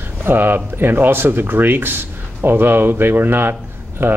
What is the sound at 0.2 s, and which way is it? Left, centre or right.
Speech, right.